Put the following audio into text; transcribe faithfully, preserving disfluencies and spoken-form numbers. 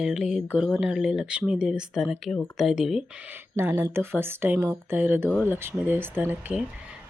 ಹೇಳಿ ಗೊರವನಹಳ್ಳಿ ಲಕ್ಷ್ಮೀ ದೇವಸ್ಥಾನಕ್ಕೆ ಹೋಗ್ತಾ ಇದ್ದೀವಿ. ನಾನಂತೂ ಫಸ್ಟ್ ಟೈಮ್ ಹೋಗ್ತಾ ಇರೋದು ಲಕ್ಷ್ಮೀ ದೇವಸ್ಥಾನಕ್ಕೆ.